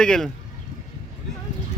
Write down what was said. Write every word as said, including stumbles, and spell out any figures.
Tricycle.